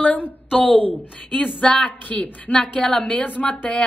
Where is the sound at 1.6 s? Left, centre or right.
Centre.